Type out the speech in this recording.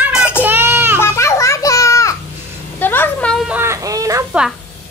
Nggak tahu ada. Terus mau main apa?